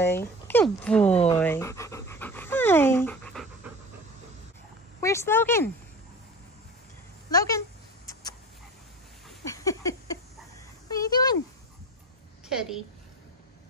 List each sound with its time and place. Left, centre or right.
0.0 s speech: centre
1.1 s speech: centre
1.4 s pant: centre
5.0 s speech: centre
7.2 s speech: centre
9.4 s a sound: centre
12.4 s a woman's voice: centre